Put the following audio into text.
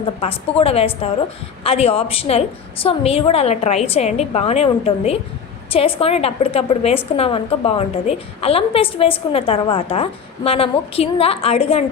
పసుపు కూడా వేస్తారు, అది ఆప్షనల్. సో మీరు కూడా అలా ట్రై చేయండి, బాగానే ఉంటుంది. చేసుకొని అప్పటికప్పుడు వేసుకున్నాం అనుకో బాగుంటుంది. అల్లం పేస్ట్ వేసుకున్న తర్వాత మనము కింద అడుగంట.